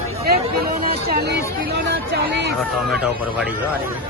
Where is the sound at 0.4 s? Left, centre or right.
Right.